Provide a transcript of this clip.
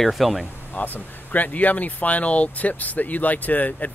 You're filming. Awesome. Grant, do you have any final tips that you'd like to